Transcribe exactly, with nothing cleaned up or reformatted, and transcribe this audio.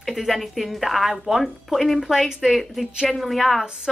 If there's anything that I want putting in place, they, they genuinely are so